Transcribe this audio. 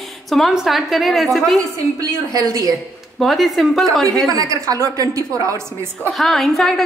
So mom start करें recipe. बहुत ही simply और हेल्दी है, बहुत ही सिंपल और हेल्दी, बनाकर खा लो आप 24 आवर्स में इसको। हाँ, इनफैक्ट।